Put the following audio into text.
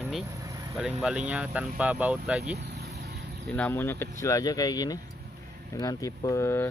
Ini baling-balingnya tanpa baut lagi, dinamonya kecil aja kayak gini, dengan tipe